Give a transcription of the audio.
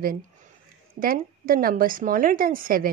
Then the number smaller than 7.